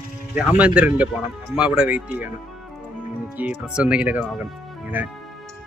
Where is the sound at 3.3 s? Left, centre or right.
Centre.